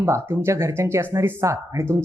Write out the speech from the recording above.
तुमच्या घरच्यांची असणारी साथ आणि तुमच्या.